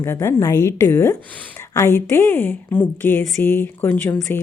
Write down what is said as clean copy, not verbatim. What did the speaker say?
కదా నైట్ అయితే ముగ్గేసి కొంచెం సేపు.